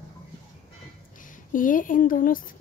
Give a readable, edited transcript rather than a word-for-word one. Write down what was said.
ये इन दोनों।